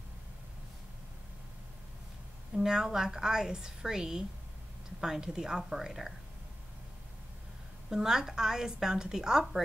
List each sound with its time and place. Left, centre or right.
2.5 s a woman's voice: centre
7.9 s a woman's voice: centre